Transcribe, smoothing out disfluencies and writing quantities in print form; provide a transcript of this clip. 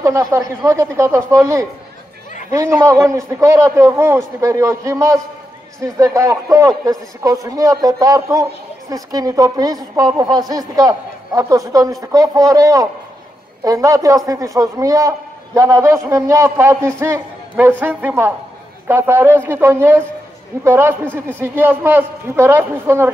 Τον αυταρχισμό και την καταστολή. Δίνουμε αγωνιστικό ραντεβού στην περιοχή μας στις 18 και στις 21 Τετάρτου στις κινητοποιήσεις που αποφασίστηκαν από το συντονιστικό φορέο ενάντια στη δυσοσμία για να δώσουμε μια απάντηση με σύνθημα καθαρές γειτονιές, υπεράσπιση της υγείας μας, υπεράσπιση των